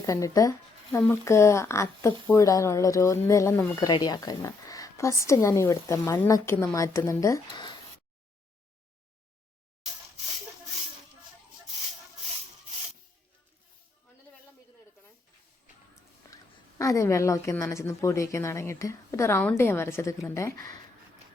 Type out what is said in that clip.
കണ്ടിട്ട് നമുക്ക് അത്തപ്പൂ ഇടാനുള്ളൊരു നിലം നമുക്ക് റെഡിയാക്കാം. ഇന്ന് ഫസ്റ്റ് ഞാൻ ഇവിടുത്തെ മണ്ണൊക്കെ ഒന്ന് മാറ്റുന്നുണ്ട്. ആദ്യം വെള്ളമൊക്കെ ഒന്ന് നനച്ചൊന്ന് പൊടിയൊക്കെ ഒന്ന് അടങ്ങിയിട്ട് ഒരു റൗണ്ട് ഞാൻ വരച്ചെടുക്കുന്നുണ്ടേ.